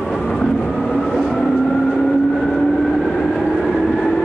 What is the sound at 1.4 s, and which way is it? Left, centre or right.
Train, centre.